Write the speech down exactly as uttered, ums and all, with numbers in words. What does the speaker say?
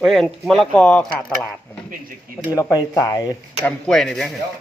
เอ้ยมะละกอขาดตลาด พอดีเราไปสาย ตำกล้วยนี่เพียง